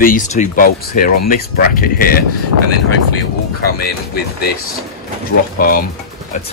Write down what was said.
These two bolts here on this bracket here, and then hopefully it will come in with this drop arm.